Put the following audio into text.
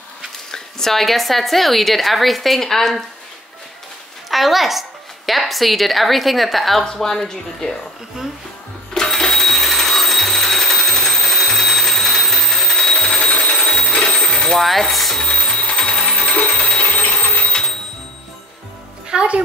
So I guess that's it. We did everything on our list. Yep, so you did everything that the elves wanted you to do. Mm-hmm. What? How do